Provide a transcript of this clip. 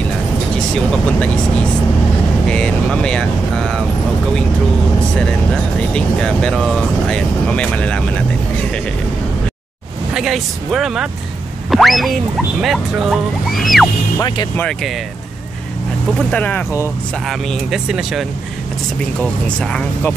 Which is yung papunta is east. And mamaya, going through Serendra, I think. Pero, ayan, mamaya malalaman natin. Hi guys, where I'm at? I'm in Metro Market Market. At pupunta na ako sa aming destinasyon at sasabihin ko kung saan ko.